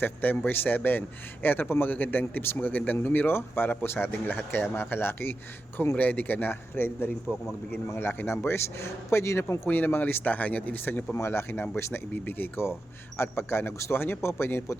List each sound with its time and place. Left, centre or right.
0.0 s a man's voice: left
7.3 s a man's voice: centre
7.9 s a man's voice: left
9.6 s speech: left
11.1 s a man's voice: left